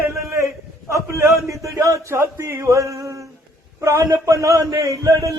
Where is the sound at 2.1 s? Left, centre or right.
Right.